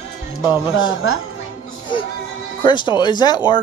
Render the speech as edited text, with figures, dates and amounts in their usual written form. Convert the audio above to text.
Bubba. Bubba. Crystal, is that working?